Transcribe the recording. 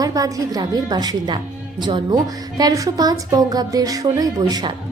বাঁধি গ্রামের বাসিন্দা। জন্ম 1305 বঙ্গাব্দের 16ই বৈশাখ।